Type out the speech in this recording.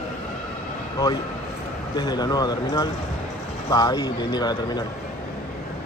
Hoy, desde la nueva terminal, va, ahí te indica la terminal.